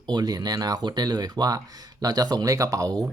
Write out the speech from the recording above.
โอนเหรียญในอนาคตได้เลยว่าเราจะส่งเลขกระเป๋า